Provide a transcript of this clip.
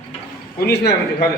कोणीच नाही म्हणते झालं.